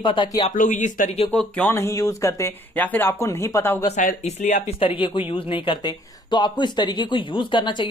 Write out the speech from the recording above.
पता कि आप लोग इस तरीके को क्यों नहीं यूज करते, या फिर आपको नहीं पता होगा शायद इसलिए आप इस तरीके को यूज नहीं करते। तो आपको इस तरीके को यूज करना चाहिए।